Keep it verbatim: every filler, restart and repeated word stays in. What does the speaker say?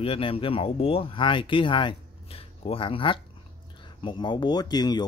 Với anh em cái mẫu búa hai ký hai của hãng H, một mẫu búa chuyên dụng.